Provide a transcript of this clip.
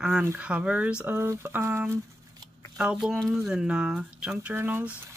On covers of albums and junk journals.